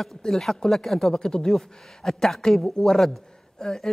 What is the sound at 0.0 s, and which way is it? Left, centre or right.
Speech, centre.